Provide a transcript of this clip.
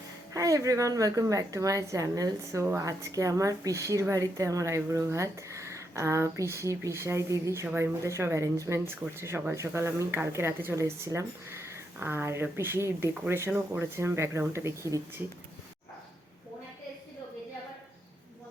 Hi everyone, welcome back to my channel. So আজকে আমার পিসির বাড়িতে আমার আইবুড়ো ভাত। পিসি, পিসাই, দিদি সবাই মিলে সব অ্যারেঞ্জমেন্টস করছে। সকাল সকাল আমি কালকে রাতে চলে এসেছিলাম, আর পিসি ডেকোরেশনও করেছে। আমি ব্যাকগ্রাউন্ডটা দেখিয়ে দিচ্ছি।